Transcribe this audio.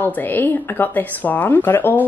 Aldi. I got this one. Got it all